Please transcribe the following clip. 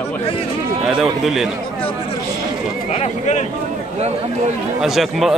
هذا وحده اللي هنا. اجاك.